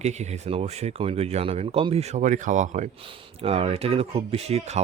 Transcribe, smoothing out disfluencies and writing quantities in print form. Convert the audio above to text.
কে কে খাইছেন অবশ্যই কমেন্ট করে জানাবেন। কম বেশি সবারই খাওয়া হয়। আর এটা কিন্তু খুব বেশি খাওয়া।